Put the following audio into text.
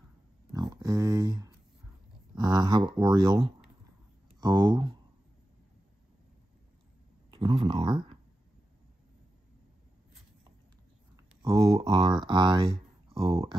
No A. How about Oriole? O. Do we don't have an R? O-R-I-O-L-E.